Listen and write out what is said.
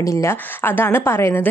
അതാണ് പറയുന്നത്.